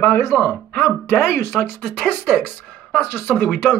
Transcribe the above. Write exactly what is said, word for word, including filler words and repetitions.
About Islam. How dare you cite statistics? That's just something we don't